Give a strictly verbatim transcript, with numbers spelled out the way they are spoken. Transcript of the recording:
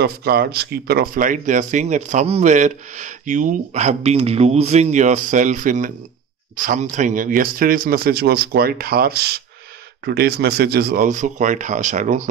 Of cards, Keeper of Light, they are saying that somewhere you have been losing yourself in something. Yesterday's message was quite harsh. Today's message is also quite harsh. I don't know.